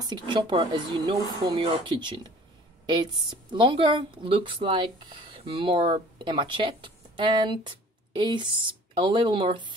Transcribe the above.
Chopper as you know from your kitchen. It's longer, looks like more a machete, and is a little more